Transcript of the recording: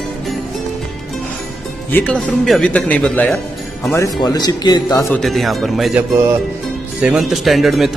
ये क्लासरूम भी अभी तक नहीं बदला यार। हमारे स्कॉलरशिप के तास होते थे यहाँ पर। मैं जब 7th standard में था।